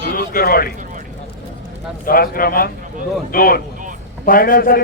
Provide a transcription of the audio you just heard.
सुरुजकरवाडी, तास क्रमांक 2. फायनल साठी.